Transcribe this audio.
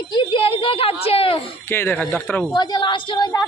কি দিয়ে দেখাচ্ছে? কে দেখা ডাক্তারবাবু? ও যে লাস্টের ওই।